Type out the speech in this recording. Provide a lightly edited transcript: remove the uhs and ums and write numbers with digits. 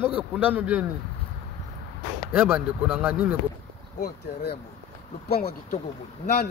Moko ekundami bien nini? Ya bandeko na ngai, nini oyo terrain boye, lopango ya kitoko boye, nani?